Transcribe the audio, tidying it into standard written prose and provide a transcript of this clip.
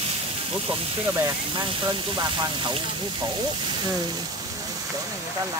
Của quận Schöneberg mang tên của bà hoàng hậu vua Phổ. Ừ. Chỗ này người ta làm.